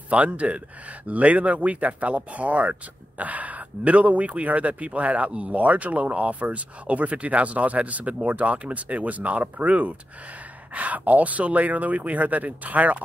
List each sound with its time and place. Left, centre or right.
0.1 s speech: right